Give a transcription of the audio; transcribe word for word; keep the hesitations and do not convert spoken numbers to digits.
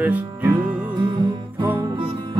Du Pont.